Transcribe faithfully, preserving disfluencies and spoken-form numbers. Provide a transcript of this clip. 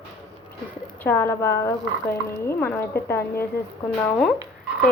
చాలా బాగా కుక్ అయినాయి. మనమైతే టర్న్ చేసేసుకుందాము.